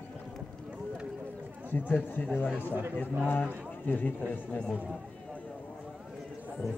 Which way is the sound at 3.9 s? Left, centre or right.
Left.